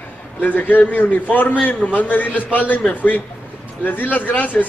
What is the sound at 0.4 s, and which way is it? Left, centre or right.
A man's voice, left.